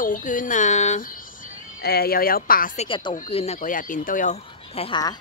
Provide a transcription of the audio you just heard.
杜鵑啊，又有白色嘅杜鵑啊，嗰入邊都有，睇下。